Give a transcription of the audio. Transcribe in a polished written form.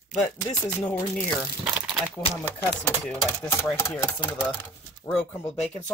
But this is nowhere near like what I'm accustomed to, like this right here, some of the real crumbled bacon. So